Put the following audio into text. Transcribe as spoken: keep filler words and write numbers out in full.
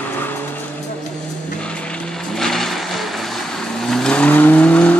(no speech)